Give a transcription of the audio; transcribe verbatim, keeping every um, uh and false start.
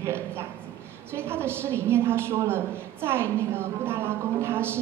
人这样子。所以他的诗里面他说了，在那个布达拉宫，他是。